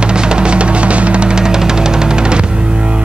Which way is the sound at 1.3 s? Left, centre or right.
Right.